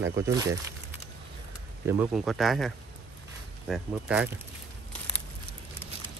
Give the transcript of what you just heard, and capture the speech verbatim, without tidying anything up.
Này cô chú anh chị, dưa mướp cũng có trái ha. Nè, mướp trái kìa.